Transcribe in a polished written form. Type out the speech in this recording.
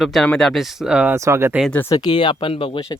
YouTube चॅनलमध्ये आपले स्वागत आहे. जसं की आपण बघू शकता.